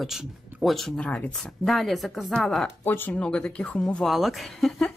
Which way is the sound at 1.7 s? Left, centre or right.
Centre.